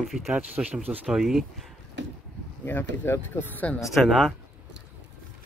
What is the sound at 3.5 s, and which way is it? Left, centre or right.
Speech, centre.